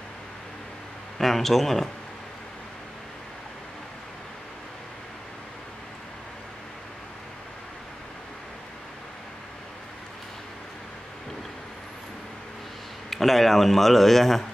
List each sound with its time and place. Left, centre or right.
1.1 s a man's voice: centre
13.1 s a man's voice: centre